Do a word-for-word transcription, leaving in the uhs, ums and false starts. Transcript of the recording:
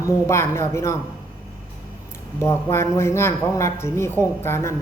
หมู่บ้านแล้วพี่น้อง บอกว่าหน่วยงานของรัฐสิมีโครงการนั้น